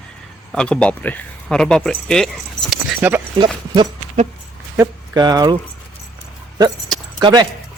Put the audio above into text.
अगं बापरे, अरे बापरे, ए गप गप गप गप गप काळू, गप रे.